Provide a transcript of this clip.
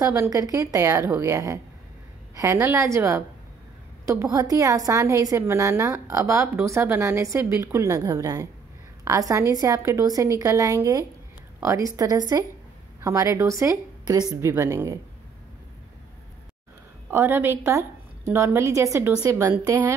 बन करके तैयार हो गया है। है ना लाजवाब? तो बहुत ही आसान है इसे बनाना। अब आप डोसा बनाने से बिल्कुल न घबराएं, आसानी से आपके डोसे निकल आएंगे और इस तरह से हमारे डोसे क्रिस्प भी बनेंगे। और अब एक बार नॉर्मली जैसे डोसे बनते हैं।